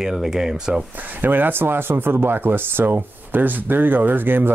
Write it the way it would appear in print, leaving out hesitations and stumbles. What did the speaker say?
End of the game. So anyway, that's the last one for the blacklist. So there you go. There's games.